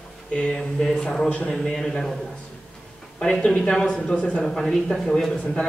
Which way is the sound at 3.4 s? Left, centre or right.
Centre.